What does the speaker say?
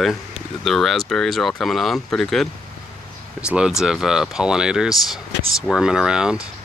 The raspberries are all coming on pretty good. There's loads of pollinators swarming around.